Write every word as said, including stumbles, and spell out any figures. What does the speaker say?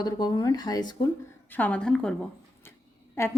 Government high school সমাধান করব। এক।